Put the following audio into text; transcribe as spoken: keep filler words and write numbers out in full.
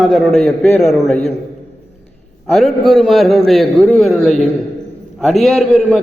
நாதருடைய பேரருளையும் அருட்குருமார்களுடைய குருவருளையும் அடியார் பெரும.